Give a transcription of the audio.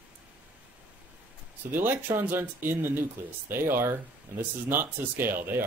So the electrons aren't in the nucleus. They are, and this is not to scale, they